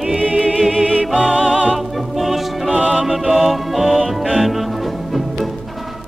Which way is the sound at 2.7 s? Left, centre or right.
Right.